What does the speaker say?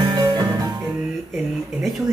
El hecho de